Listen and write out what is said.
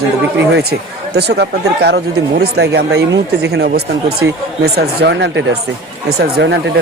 বিক্রি হয়েছে। দর্শক, আপনাদের কারো যদি মরিচ লাগে, আমরা এই মুহূর্তে যেখানে অবস্থান করছি মেসার্স জয়নাল ট্রেডার্সে, মেসার্স জয়নাল।